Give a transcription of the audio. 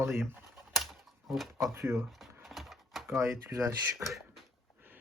Alayım. Hop, atıyor. Gayet güzel, şık.